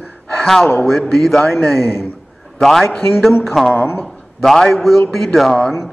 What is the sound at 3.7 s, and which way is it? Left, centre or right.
Speech, left.